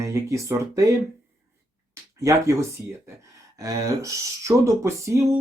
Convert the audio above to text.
Які сорти, як його сіяти. Щодо посіву.